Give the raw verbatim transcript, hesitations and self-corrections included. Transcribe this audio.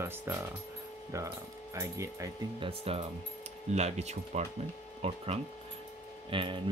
That's the the I get I think that's the luggage compartment or trunk, and.